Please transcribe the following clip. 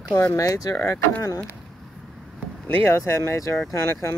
Card, Major Arcana. Leos have Major Arcana come.